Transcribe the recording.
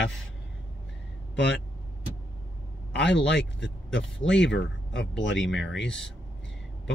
But I like the flavor of Bloody Marys. But